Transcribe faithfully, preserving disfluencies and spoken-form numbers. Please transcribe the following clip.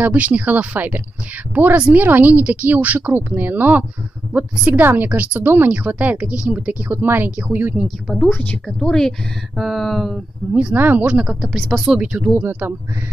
Обычный холофайбер. По размеру они не такие уж и крупные, но вот всегда, мне кажется, дома не хватает каких-нибудь таких вот маленьких уютненьких подушечек, которые, э, не знаю, можно как-то приспособить удобно там.